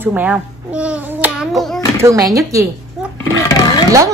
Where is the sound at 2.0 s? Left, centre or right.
Centre.